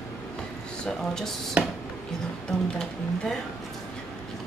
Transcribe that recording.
So I'll just, you know, dump that in there.